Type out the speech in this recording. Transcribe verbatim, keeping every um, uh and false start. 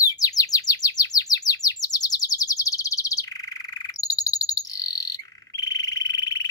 (no speech)